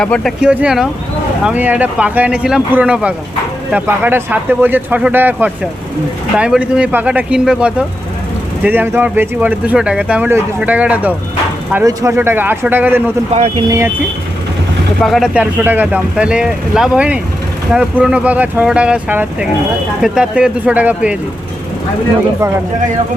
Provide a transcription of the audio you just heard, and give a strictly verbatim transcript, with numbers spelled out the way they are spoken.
ব্যাপারটা কী হয়েছে জানো, আমি একটা পাকা এনেছিলাম, পুরোনো পাকা। তা পাকাটা সারতে বলছে ছশো টাকা খরচা। তা আমি বলি তুমি এই পাকাটা কিনবে কত? যদি আমি তোমার বেচি, বলে দুশো টাকা। তা আমি বলি ওই দুশো টাকাটা দাও, আর ওই ছশো টাকা আটশো টাকাতে নতুন পাকা কিনে নিয়ে যাচ্ছি। তো পাকাটা তেরোশো টাকা দাম, তাহলে লাভ হয়নি? তাহলে পুরোনো পাকা ছশো টাকা সারার থেকে ফের তার থেকে দুশো টাকা পেয়েছি নতুন পাকা।